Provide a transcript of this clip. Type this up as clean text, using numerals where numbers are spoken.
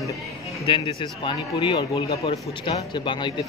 Then this is panipuri or golgappa or fuchka, যে বাঙালিতে।